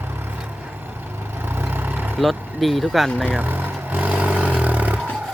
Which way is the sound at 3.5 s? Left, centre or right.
Right.